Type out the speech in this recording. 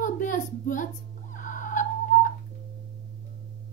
Best, but.